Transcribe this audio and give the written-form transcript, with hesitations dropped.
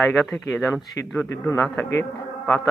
জায়গা থেকে যেন ছিদ্র টিদ্র না থাকে, পাতা।